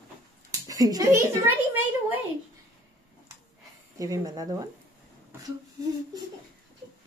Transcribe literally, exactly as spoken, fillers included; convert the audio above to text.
No, he's already made a wish. Give him another one.